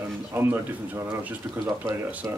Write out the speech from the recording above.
And I'm no different to anyone else. Just because I played at a certain